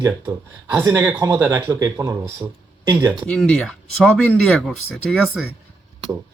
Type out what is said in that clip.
তো হাসিনাকে ক্ষমতায় রাখলো কে 15 বছর? ইন্ডিয়া। ইন্ডিয়া, সব ইন্ডিয়া করছে, ঠিক আছে। তো।